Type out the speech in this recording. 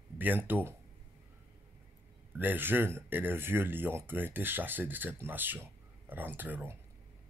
Bientôt, les jeunes et les vieux lions qui ont été chassés de cette nation rentreront.